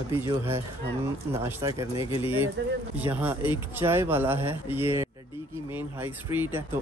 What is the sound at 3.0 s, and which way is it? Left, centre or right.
Speech, centre.